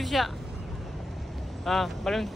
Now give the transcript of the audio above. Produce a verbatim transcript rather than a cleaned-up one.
Siya. Ah, balon.